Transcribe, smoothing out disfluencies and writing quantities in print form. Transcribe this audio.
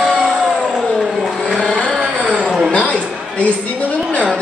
Nice. Now you seem a little nervous.